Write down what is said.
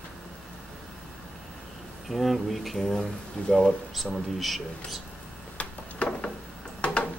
And we can develop some of these shapes.